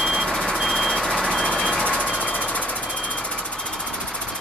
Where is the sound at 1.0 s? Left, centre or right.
Centre; by 2.0 s left.